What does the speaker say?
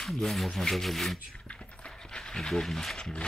Ну да, можно даже будет удобно.